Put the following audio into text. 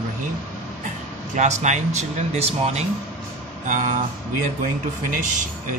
Rahim. Class 9 children, this morning we are going to finish